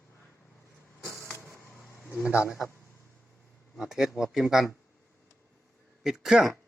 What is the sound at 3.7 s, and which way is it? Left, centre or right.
Speech, centre.